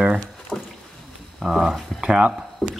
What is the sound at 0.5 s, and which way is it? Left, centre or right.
Rowboat, left.